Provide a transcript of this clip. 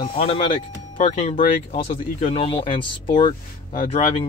An automatic parking brake, also the eco, normal, and sport driving.